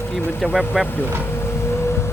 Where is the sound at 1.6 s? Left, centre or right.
Left.